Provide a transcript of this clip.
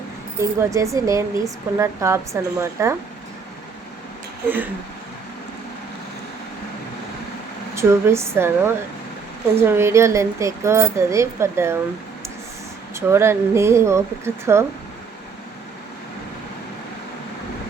ఇంకొచ్చేసి నేను తీసుకున్న టాప్స్ అనమాట, చూపిస్తాను. కొంచెం వీడియో లెంత్ ఎక్కువ అవుతుంది, బట్ చూడండి ఓపికతో.